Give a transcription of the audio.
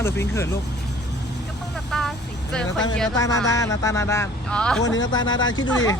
หรือฟิงเขินลูก ก็ต้องนาตาสิ เจอคนเยอะ หน้าตาหน้าด้านหน้าตาหน้าด้าน อ๋อ วันนี้หน้าตาหน้าด้านคิดดูดิ